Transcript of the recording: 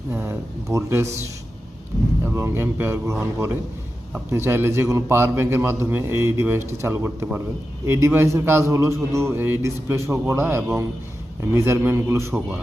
Voltage এবং ampere গ্রহণ করে। আপনি চাইলে যে কোনো পাওয়ার ব্যাংকের মাধ্যমে এই ডিভাইসটি চালু করতে পারবেন। এই ডিভাইসের কাজ হলো শুধু এই ডিসপ্লে শো করা এবং মেজারমেন্টগুলো শো করা।